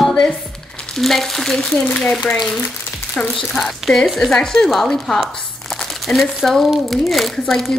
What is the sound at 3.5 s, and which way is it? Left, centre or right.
Speech, centre.